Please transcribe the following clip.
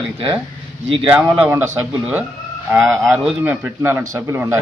ఈ గ్రామంలో ఉన్న సభ్యులు ఆ రోజు మేము పెట్టిన అలాంటి సభ్యులు ఉండాలి.